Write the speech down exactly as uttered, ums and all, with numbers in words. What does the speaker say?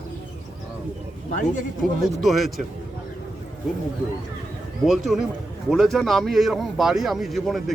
খুব খুব মুগ্ধ হয়েছেন, খুব মুগ্ধ হয়েছেন। বলছে, উনি বলেছেন, আমি এইরকম বাড়ি আমি জীবনে।